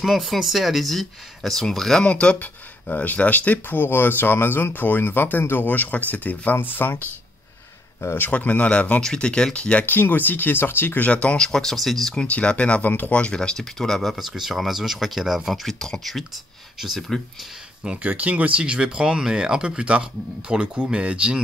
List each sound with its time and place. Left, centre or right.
0.0 s speech: centre
2.0 s speech: centre
2.3 s speech: left
8.2 s speech: left
9.8 s speech: left
11.0 s speech: left; by 12.2 s centre
12.2 s speech: left
13.4 s speech: centre
18.0 s speech: right